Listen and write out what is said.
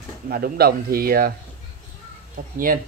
Mà đúng đồng thì tất nhiên.